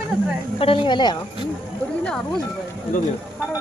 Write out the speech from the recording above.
പടവലങ്ങ വിലയാണോ? ഒരു കിലോ 60 രൂപ.